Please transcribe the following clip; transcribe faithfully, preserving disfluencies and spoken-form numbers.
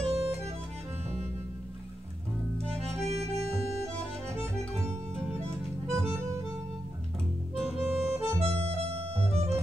(no speech)